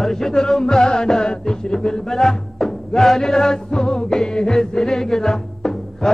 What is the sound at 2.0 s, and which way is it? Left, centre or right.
Music, centre.